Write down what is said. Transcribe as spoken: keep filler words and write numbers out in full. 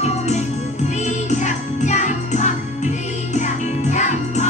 Three jump, jump up, three jump, jump.